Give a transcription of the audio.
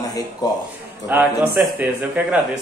Record. Ah, com certeza, eu que agradeço.